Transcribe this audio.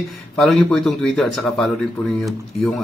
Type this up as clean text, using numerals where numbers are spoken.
Follow niyo po itong Twitter at saka follow din po ninyo yung